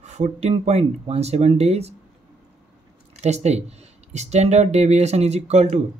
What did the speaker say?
14.17 days. त्यस्तै standard deviation is equal to।